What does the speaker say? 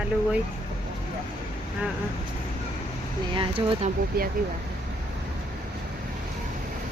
ચાલુ હોય. હા, ને આ જો ત્યાં પોપિયા કેવા છે.